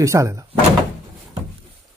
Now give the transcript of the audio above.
就下来了。